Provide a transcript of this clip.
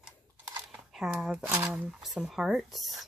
Have some hearts.